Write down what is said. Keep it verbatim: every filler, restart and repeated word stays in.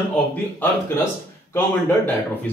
Of the earth crust come under diastrophism.